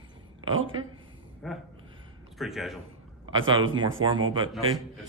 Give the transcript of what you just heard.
Okay. Yeah, it's pretty casual. I thought it was more formal, but hey.